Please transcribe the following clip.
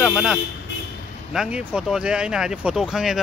ꯑꯃꯅ ꯅꯪꯒꯤ ꯐꯣꯇꯣꯁꯦ, ꯑꯩꯅ ꯍꯥꯏꯗꯤ ꯐꯣꯇꯣ ꯈꯪꯉꯦꯗꯅ꯫